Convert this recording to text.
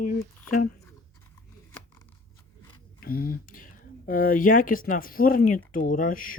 Якісна фурнітура.